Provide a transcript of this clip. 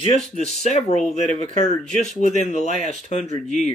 Just the several that have occurred just within the last 100 years.